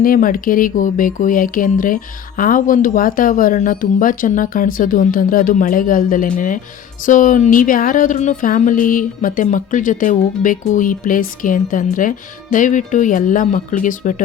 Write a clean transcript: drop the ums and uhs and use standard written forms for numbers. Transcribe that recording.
ಮಡಿಕೇರಿಗೆ ಹೋಗಬೇಕು. ಯಾಕೆ ಅಂದರೆ ಆ ಒಂದು ವಾತಾವರಣ ತುಂಬ ಚೆನ್ನಾಗಿ ಕಾಣಿಸೋದು ಅಂತಂದರೆ ಅದು ಮಳೆಗಾಲದಲ್ಲೇ. ಸೊ ನೀವು ಯಾರಾದ್ರೂ ಫ್ಯಾಮಿಲಿ ಮತ್ತು ಮಕ್ಕಳ ಜೊತೆ ಹೋಗಬೇಕು ಈ ಪ್ಲೇಸ್ಗೆ ಅಂತಂದರೆ ದಯವಿಟ್ಟು ಎಲ್ಲ ಮಕ್ಕಳಿಗೆ ಸ್ವೆಟರ್.